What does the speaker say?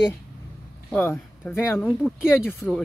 Ó, tá vendo? Um buquê de flores.